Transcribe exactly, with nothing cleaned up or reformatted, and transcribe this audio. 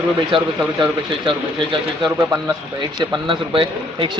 रुपये, बेचाळीस रुपये, चौवेचाळीस रुपये, शेहेचाळीस रुपये, शेहेचाळीस शेहेचाळीस रुपये, पन्नास रुपये, एकशे पन्नास रुपये, एकशे.